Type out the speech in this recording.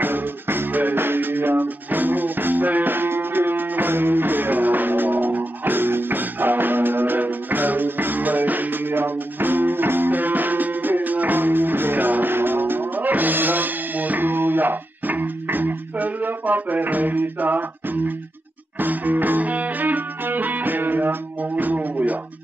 Pöllöpapereita. Muruja.